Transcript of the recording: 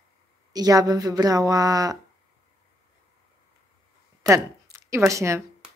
Ja bym wybrała ten. I właśnie.